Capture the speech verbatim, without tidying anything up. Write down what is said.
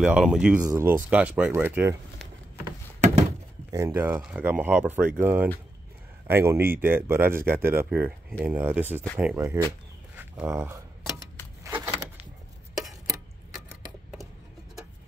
All I'm gonna use is a little Scotch-Brite right there. And uh, I got my Harbor Freight gun. I ain't gonna need that, but I just got that up here. And uh, this is the paint right here. Uh,